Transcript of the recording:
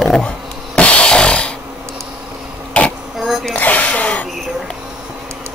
A Requiem for Soul Eater.